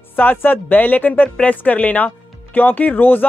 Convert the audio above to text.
साथ साथ bell icon पर प्रेस कर लेना, क्योंकि रोजाना।